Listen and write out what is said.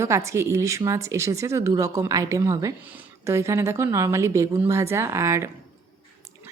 আজকে ইলিশ মাছ এসেছে, তো দু রকম আইটেম হবে। তো এখানে দেখো নর্মালি বেগুন ভাজা আর